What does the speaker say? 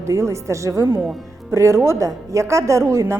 Народились та живемо. Природа, яка дарує нам.